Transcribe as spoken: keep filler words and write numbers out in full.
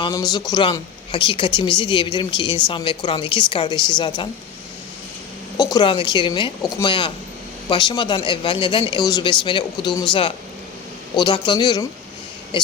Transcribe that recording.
İmanımızı kuran, hakikatimizi diyebilirim ki insan ve Kur'an ikiz kardeşi zaten. O Kur'an-ı Kerim'i okumaya başlamadan evvel neden Euzu Besmele okuduğumuza odaklanıyorum. E,